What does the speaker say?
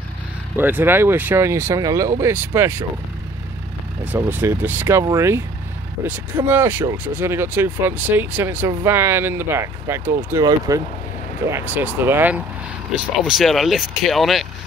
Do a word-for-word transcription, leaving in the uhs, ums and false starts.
Where today we're showing you something a little bit special. It's obviously a Discovery, but it's a commercial, so it's only got two front seats and it's a van in the back. Back doors do open to access the van. It's obviously had a lift kit on it.